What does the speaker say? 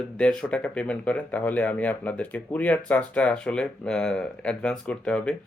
150 টাকা পেমেন্ট করেন তাহলে আমি আপনাদেরকে কুরিয়ার চার্জটা আসলে অ্যাডভান্স করতে হবে।